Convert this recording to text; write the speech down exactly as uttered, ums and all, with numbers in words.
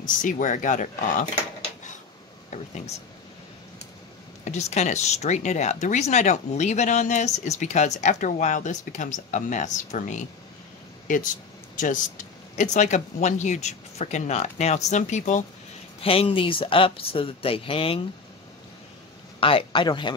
See where I got it off. Everything's, I just kinda straighten it out. The reason I don't leave it on this is because after a while this becomes a mess for me. It's just, it's like a one huge freaking knot. Now, some people hang these up so that they hang. I, I don't have